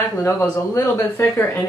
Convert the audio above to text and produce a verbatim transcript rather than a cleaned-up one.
Lenovo's a little bit thicker, and